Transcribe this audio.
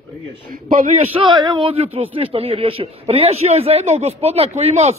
Pa rješava, evo od jutros ništa nije riješio. Riješio je za jednog gospodina koji ima